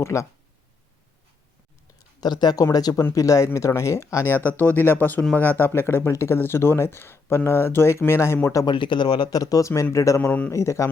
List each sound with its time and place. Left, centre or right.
0.0 s speech: left
2.0 s a sound: left
2.7 s speech: left
4.4 s speech: left
8.6 s speech: left
10.2 s speech: left
10.5 s speech: left